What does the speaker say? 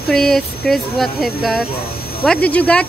Chris, what have got? What did you got,